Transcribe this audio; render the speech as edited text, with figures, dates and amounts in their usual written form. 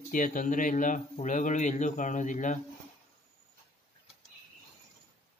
ರೀತಿಯ ತೊಂದರೆ ಇಲ್ಲ, ಹುಳಗಳು ಎಲ್ಲೂ ಕಾಣೋದಿಲ್ಲ.